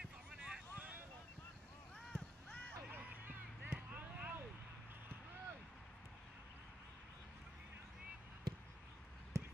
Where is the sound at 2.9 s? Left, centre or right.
Right.